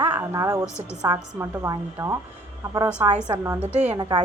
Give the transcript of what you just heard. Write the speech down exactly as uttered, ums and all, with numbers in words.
அதனால் ஒரு set socks மட்டும் வாங்கிட்டோம். அப்புறம் சாய் சரண் வந்துட்டு எனக்கு.